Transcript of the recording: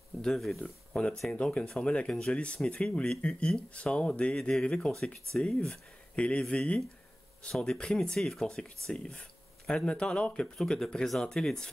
de V2. On obtient donc une formule avec une jolie symétrie où les UI sont des dérivées consécutives et les VI sont des primitives consécutives. Admettons alors que plutôt que de présenter les